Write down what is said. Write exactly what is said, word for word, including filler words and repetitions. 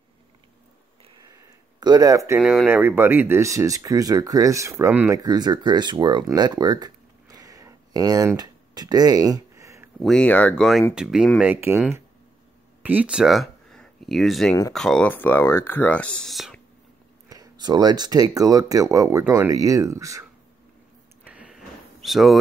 Good afternoon, everybody. This is Cruiser Chris from the Cruiser Chris World Network. And today we are going to be making pizza using cauliflower crusts. So let's take a look at what we're going to use. So